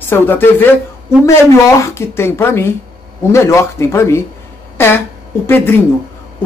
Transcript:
Saiu da TV, o melhor que tem pra mim, o melhor que tem pra mim é o Pedrinho. O